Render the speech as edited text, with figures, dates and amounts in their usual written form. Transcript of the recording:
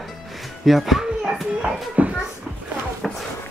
Yep.